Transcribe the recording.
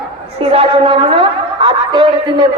সিরাজ নামলো আর 13 দিনের।